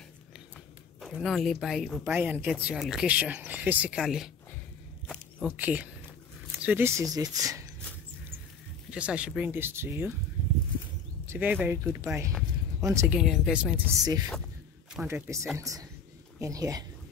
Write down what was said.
You not only buy, you buy and get your allocation physically. Okay, so this is it. Just I should bring this to you. It's a very, very good buy. Once again, your investment is safe, 100% in here.